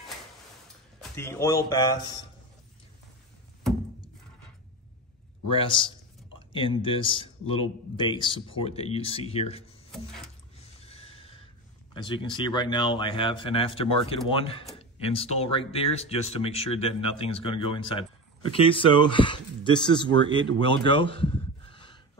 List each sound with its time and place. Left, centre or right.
1.1 s speech: centre
5.5 s speech: centre
10.6 s neigh: left
11.9 s speech: centre
21.6 s a sound: centre